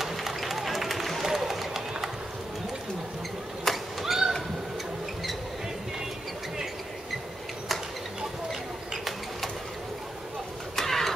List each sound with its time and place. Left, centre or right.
0.0 s run: centre
3.6 s cat: centre
8.5 s bird: centre
10.8 s a sound: centre